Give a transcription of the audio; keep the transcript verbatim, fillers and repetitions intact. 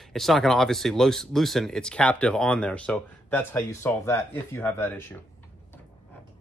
It's not gonna obviously loosen, it's captive on there. So that's how you solve that if you have that issue.